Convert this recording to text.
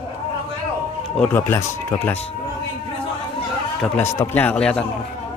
Oh, 12, 12. 12 topnya kelihatan.